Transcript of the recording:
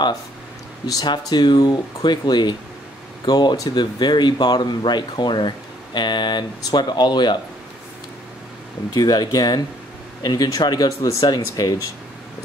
Off. You just have to quickly go to the very bottom right corner and swipe it all the way up. And do that again. And you're going to try to go to the settings page.